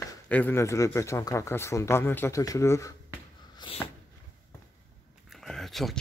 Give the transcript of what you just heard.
Evin özü beton karkas fundamentlə tökülüb. Çox.